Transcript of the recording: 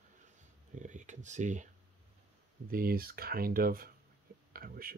You can see these kind of, I wish it